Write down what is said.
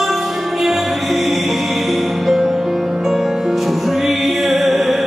Чужие.